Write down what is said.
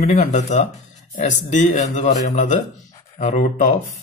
കൂടി കണ്ടെത്തുക. SD എന്ന് പറയുന്നത് റൂട്ട് ഓഫ്.